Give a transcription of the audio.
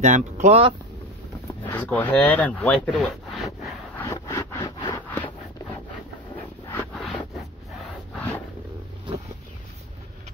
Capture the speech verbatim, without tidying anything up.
Damp cloth, and just go ahead and wipe it away.